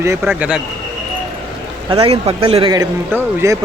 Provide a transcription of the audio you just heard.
ವಿಜಯಪುರ ಗದಗ್. ಅದಾಗಿನ ಪಕ್ಕದಲ್ಲಿರೋ ಗಾಡಿ ಬಂದ್ಬಿಟ್ಟು ವಿಜಯಪುರ.